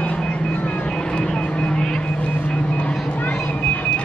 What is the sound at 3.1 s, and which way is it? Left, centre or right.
Vehicle, left.